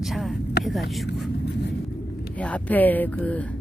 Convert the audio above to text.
차 해가지고. 예, 앞에 그.